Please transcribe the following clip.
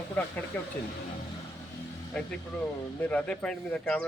కూడా అక్కడికే వచ్చింది. అయితే ఇప్పుడు మీరు అదే పాయింట్ మీద కెమెరా.